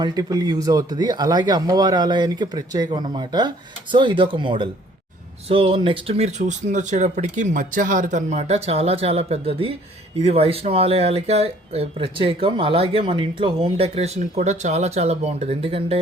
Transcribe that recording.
Multiple use అవుతుంది. అలాగే అమ్మవారి ఆలయానికి ప్రత్యేకం అన్నమాట. సో ఇదొక model. So next మీరు చూస్తుంది వచ్చేటప్పటికి మత్స్యహారతి అనమాట. చాలా చాలా పెద్దది. ఇది వైష్ణవాలయాలకి ప్రత్యేకం. అలాగే మన ఇంట్లో హోమ్ డెకరేషన్ కూడా చాలా చాలా బాగుంటుంది. ఎందుకంటే